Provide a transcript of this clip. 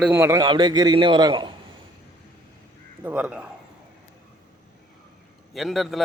எடுக்க மாட்டாங்க, அப்படியே கீறிக்கினே வராங்க. இந்த பாருங்க, எந்த இடத்துல.